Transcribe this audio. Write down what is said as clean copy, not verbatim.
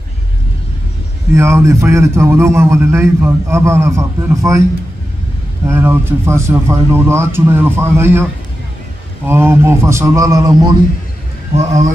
Ia o le faia le taualuga ua lelei ava la faapea na fai. E na o te faailoa atu nai alofaaga ia o mo faasaulala laumoli ua.